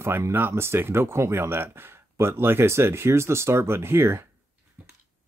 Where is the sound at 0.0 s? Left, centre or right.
Right.